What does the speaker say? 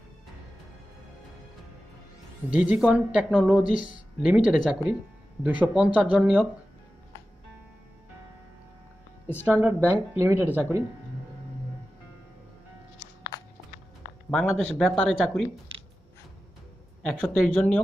Digicon technologies লিমিটেডে চাকরি, 250 জন নিয়োগ। স্ট্যান্ডার্ড ব্যাংক লিমিটেডে চাকরি। বাংলাদেশ বেতারে চাকরি, 123 জন নিয়োগ।